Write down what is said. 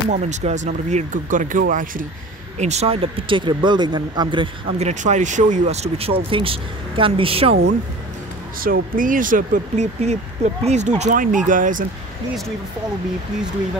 Moments, guys, and we're gonna go actually inside the particular building, and I'm gonna try to show you as to which all things can be shown. So please, please, please, please do join me, guys, and please do even follow me. Please do even.